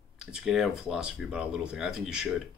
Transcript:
It's okay to have a philosophy about a little thing. I think you should.